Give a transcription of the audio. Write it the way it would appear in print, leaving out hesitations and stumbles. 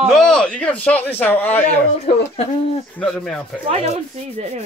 No, you're going to have to sort this out, aren't you? Yeah, I will do. Not doing my armpit. Why no one sees it anyway?